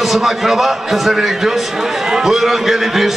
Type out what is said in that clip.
Akraba kız evine gidiyoruz. Buyurun gelin.